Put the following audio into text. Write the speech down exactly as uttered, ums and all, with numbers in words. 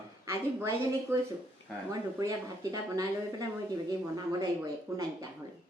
আজি বোৱাৰীজনীক কৈছোঁ, হয়। মই দুপৰীয়া ভাতকেইটা বনাই লৈ পেলাই মই কিবা কিবি বনাব লাগিব, একো নাইকিয়া হ'ল।